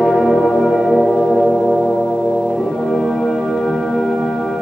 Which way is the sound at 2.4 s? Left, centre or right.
Centre.